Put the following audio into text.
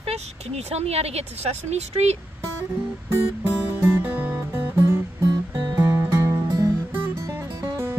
Fish, can you tell me how to get to Sesame Street?